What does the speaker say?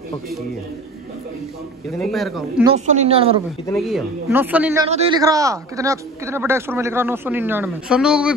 पक्षी है। कितने की? 999 रुपए। कितने की है? 999 तो ये लिख रहा, कितने कितने बड़े अक्षर में लिख रहा, 999। संदूक भी।